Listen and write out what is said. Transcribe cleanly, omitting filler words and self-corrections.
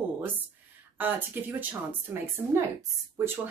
Pause to give you a chance to make some notes, which will